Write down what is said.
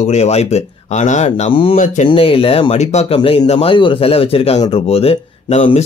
கூடிய வாய்ப்பு. ஆனால் நம்ம சென்னையில் மடிப்பாக்கம்ல இந்த மாதிரி ஒரு சிலை வச்சிருக்காங்கன்ற போது நம்ம மிஸ்